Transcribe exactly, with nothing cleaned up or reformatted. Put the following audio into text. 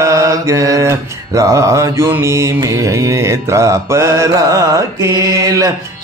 రాజుని మేత్ర పరాకేల.